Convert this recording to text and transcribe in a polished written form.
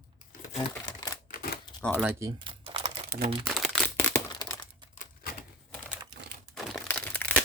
นะ ก็อร่อยจริง ขนม